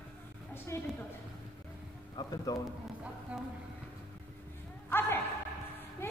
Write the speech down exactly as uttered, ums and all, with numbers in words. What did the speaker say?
Was steht denn dort? Up and down. Up, down. Okay.